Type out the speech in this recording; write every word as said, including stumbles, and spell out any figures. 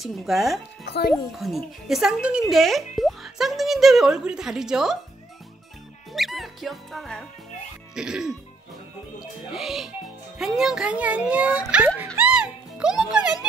친구가 건이. 건이. 근데 쌍둥이인데? 쌍둥이인데 왜 얼굴이 다르죠? 귀엽잖아요. 안녕 강이 안녕. 아, 아, 고모건.